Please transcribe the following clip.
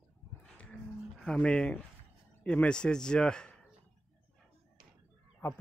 हमें ये मैसेज।